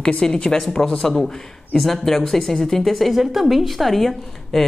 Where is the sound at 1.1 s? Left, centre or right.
Centre.